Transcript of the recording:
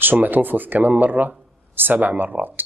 ثم تنفث كمان مرة 7 مرات.